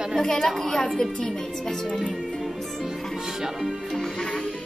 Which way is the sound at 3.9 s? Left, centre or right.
Left.